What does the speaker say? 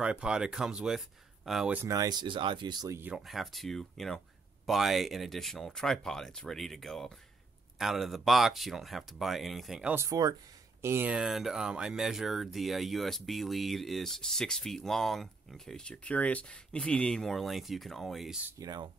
Tripod it comes with. What's nice is obviously you don't have to, buy an additional tripod. It's ready to go out of the box. You don't have to buy anything else for it. And I measured the USB lead is 6 feet long, in case you're curious. And if you need more length, you can always,